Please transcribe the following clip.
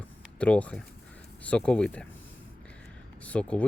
Трохи. Соковите. Соковите.